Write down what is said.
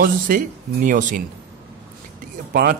से नियोसिन, ठीक है, 5।